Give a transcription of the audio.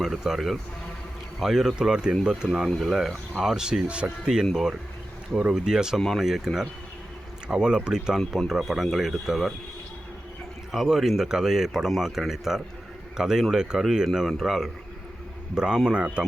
எடுத்தார்கள். 1984 RC சக்தி என்பவர் ஒரு வித்தியாசமான இயக்குனர். அவள் அப்படித்தான் போன்ற படங்களை எடுத்தவர். அவர் இந்த கதையை படமாக்க நினைத்தார். கதையினுடைய கரு என்னவென்றால், பிராமண.